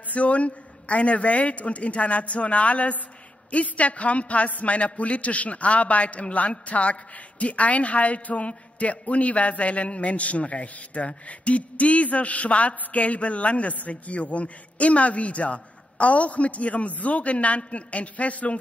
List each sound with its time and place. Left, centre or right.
0.1 s a woman's voice: left